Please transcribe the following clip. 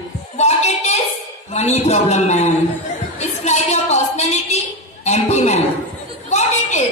What it is? Money problem, ma'am. Describe your personality. MP, ma'am. What it is?